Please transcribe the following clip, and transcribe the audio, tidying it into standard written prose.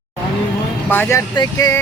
বাজার থেকে।